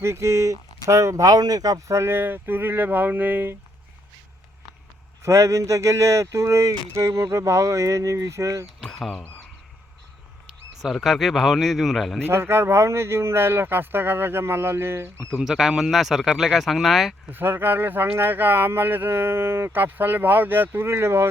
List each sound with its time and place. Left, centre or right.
0.0 s speech: right
1.9 s speech: right
2.1 s speech: right
5.2 s speech: right
8.8 s a sound: centre
10.8 s speech: centre
12.2 s speech: right
15.4 s speech: centre
17.3 s speech: right